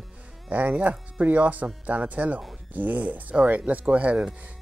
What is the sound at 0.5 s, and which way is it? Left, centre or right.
Speech, right.